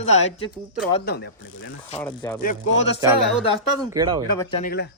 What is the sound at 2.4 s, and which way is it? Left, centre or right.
Speech, left.